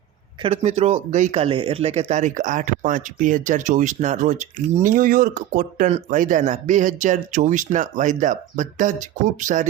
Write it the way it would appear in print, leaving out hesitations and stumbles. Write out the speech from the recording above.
ખેડૂત મિત્રો, ગઈકાલે એટલે કે તારીખ 8/5/2024ના રોજ New York cotton વાયદાના 2024ના વાયદા બધા જ ખૂબ સારી.